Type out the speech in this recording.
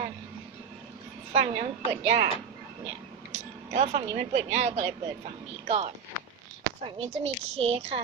ฝั่งนี้มันเปิดยากเนี่ย แต่ว่าฝั่งนี้มันเปิดง่ายเราก็เลยเปิดฝั่งนี้ก่อน ฝั่งนี้จะมีเค้กค่ะ